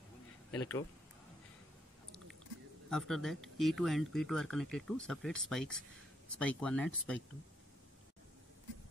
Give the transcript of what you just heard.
electrode. After that, E2 and P2 are connected to separate spikes, spike 1 and spike 2.